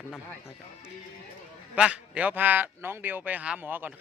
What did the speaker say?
นำนะครับ ไปเดี๋ยวพาน้องเบลไปหาหมอก่อน